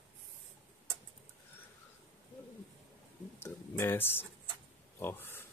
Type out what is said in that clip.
The mass of